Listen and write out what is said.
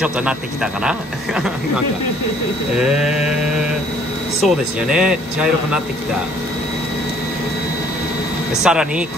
ちょっとなってきたかな。なんか、そうですよね。茶色くなってきた。さらに。